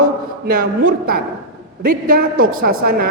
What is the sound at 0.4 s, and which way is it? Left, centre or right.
A woman's voice, right.